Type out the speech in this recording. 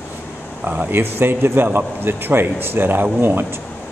If they develop the traits that I want.